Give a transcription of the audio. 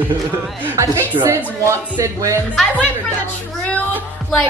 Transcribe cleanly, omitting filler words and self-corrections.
I think Sid's won. Sid wins. I went for the true,